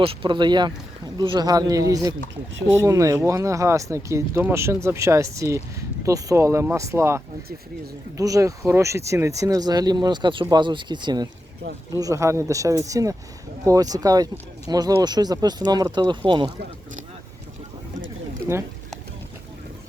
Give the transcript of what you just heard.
Також продає дуже гарні різні колуни, вогнегасники, до машин запчасті, тосоли, масла. Антифрізи. Дуже хороші ціни. Ціни взагалі, можна сказати, що базовські ціни. Так. Дуже гарні дешеві ціни. Кого цікавить, можливо, щось, записуйте номер телефону. Ні?